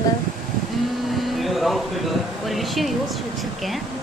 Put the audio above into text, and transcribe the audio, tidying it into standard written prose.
ஒரு விஷயம் யோசிச்சு வச்சுருக்கேன்.